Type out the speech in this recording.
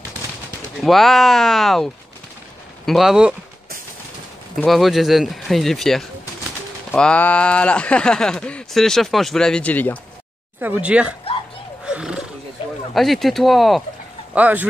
Waouh! Bravo. Bravo Jason, il est fier. Voilà. C'est l'échauffement, je vous l'avais dit les gars. À vous dire. Vas-y, tais-toi. Ah, je